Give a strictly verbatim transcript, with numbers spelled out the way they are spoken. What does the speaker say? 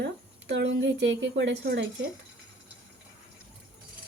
तळून घ्यायचे, एक एक वडे सोडायचे.